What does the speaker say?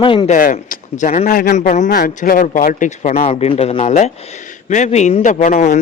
இந்த ஜனநாயகன் படமும் ஆக்சுவலாக ஒரு பாலிடிக்ஸ் படம் அப்படின்றதுனால மேபி இந்த படம்.